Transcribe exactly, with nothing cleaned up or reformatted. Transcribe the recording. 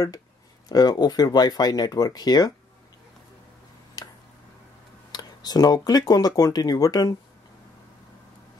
Uh, of your Wi-Fi network here. So now click on the continue button.